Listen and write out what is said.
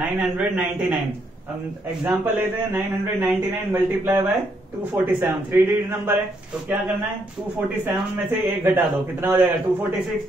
999। अब एग्जांपल लेते हैं, 999 multiply by 247, 3 digit number है, तो क्या करना है, 247 में से एक घटा दो, कितना हो जाएगा 246।